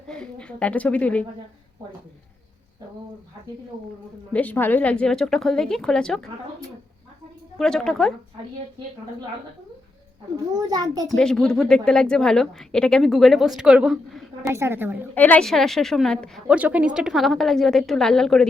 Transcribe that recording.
একটা ছবি তুলি। বেশ ভালোই লাগছে। এবার চোখটা খোল দেখি, খোলা চোখ, পুরো চোখটা খোল। বেশ ভূত ভূত দেখতে লাগছে, ভালো। এটাকে আমি গুগলে পোস্ট করবো। এই লাইট সারা সোমনাথ, ওর চোখের নিচটা একটু ফাঁকা ফাঁকা লাগছিল, তাই একটু লাল লাল করে।